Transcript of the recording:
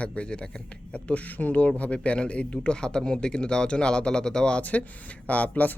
থাকবে। যে দেখেন এত সুন্দরভাবে প্যানেল এই দুটো হাতার মধ্যে কিন্তু দেওয়ার জন্য আলাদা আলাদা দেওয়া আছে। প্লাস।